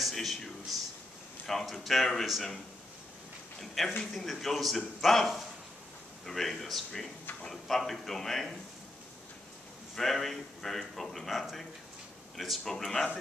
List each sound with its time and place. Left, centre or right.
0.0 s speech: centre
9.9 s speech: centre